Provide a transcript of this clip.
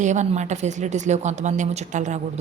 లేవన్నమాట, ఫెసిలిటీస్ లేవు. కొంతమంది ఏమో చుట్టాలు రాకూడదు.